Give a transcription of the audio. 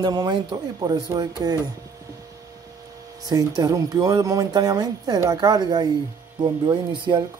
De momento, y por eso es que se interrumpió momentáneamente la carga y volvió a iniciar.